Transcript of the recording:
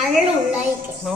ഉള്ളായിക്ക്.